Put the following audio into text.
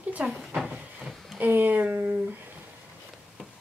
Guitar.